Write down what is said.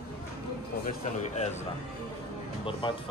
Povestea lui Ezra, un bărbat.